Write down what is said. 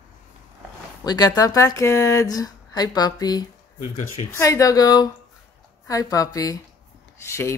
We got our package. Hi, puppy. We've got shapes. Hi, doggo. Hi, puppy. Shape.